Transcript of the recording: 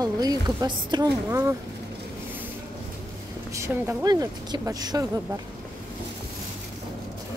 Балык, бастурма. В общем, довольно-таки большой выбор.